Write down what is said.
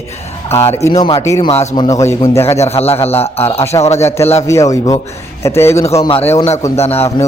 আর ইনো মাটির মাছ মনে হয় এগুন দেখা যার খালা খালা, আর আশা করা যায় তেলাপিয়া অইবো। এতে এগুন কেউ মারেও না কুন্তা না, আপনে।